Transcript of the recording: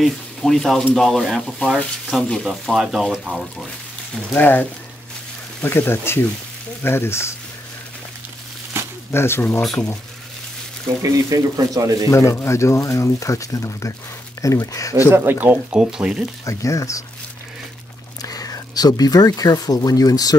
$20,000 amplifier comes with a $5 power cord. That, look at that tube. That is remarkable. Don't get any fingerprints on it. No, I don't. I only touched it over there. Anyway. Is that like gold plated? I guess. So be very careful when you insert.